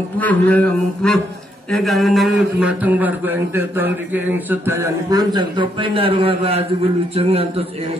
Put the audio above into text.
Puluh ya puluh ingkang ngomong dumateng warga ing Tirta ngriki ing sedayanipun saged pinaringan rahayu wilujeng ngantos ing.